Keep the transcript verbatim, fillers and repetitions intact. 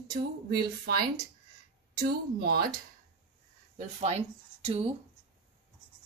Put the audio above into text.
two, we'll find two mod, we'll find two.